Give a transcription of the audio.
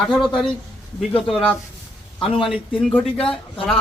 18 তারিখ বিগত রাত আনুমানিক 3 ঘটিকায় তারা।